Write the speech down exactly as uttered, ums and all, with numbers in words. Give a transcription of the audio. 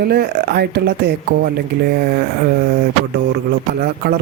ആയിട്ടുള്ള തേക്കോ അല്ലെങ്കിൽ ഇപ്പോൾ ഡോറുകളോ പല കളർ.